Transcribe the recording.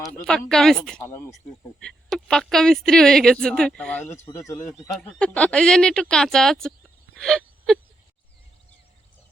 পাক্কা মিস্ত্রি। ভালো মিস্ত্রি। পাক্কা মিস্ত্রি হয়ে গেছে তুমি। 8টা বাজলে ছুটে চলে যেতে পারবে। ওই জন্য একটু কাঁচা আছে।